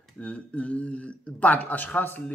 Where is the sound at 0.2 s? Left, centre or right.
Left.